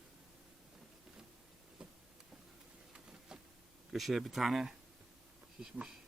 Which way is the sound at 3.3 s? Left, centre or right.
Centre.